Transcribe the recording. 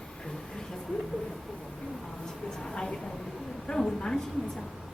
그렇게 해서. 알겠다. 그럼 우리 1만 원씩 내자.